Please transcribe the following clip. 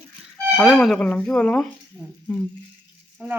ভালোই মজা করলাম, কি বলো মা? হুম।